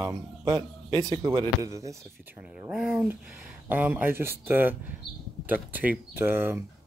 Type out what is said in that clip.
But basically what I did to this, if you turn it around, I just duct taped.